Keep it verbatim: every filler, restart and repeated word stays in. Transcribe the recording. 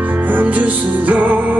I'm just a